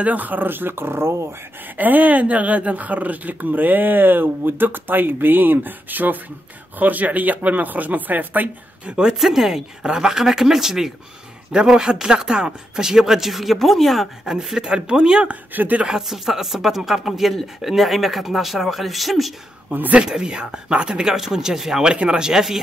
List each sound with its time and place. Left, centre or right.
0.0 s speech: right
1.8 s speech: right
8.8 s speech: right
9.2 s speech: centre
14.2 s speech: centre
15.2 s speech: right
15.9 s speech: centre
20.0 s speech: centre
21.8 s speech: right